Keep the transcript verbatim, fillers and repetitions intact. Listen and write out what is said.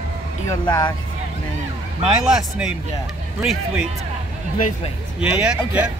Your last name? My last name? Yeah. Braithwaite. Braithwaite. Yeah, yeah, Okay. yeah.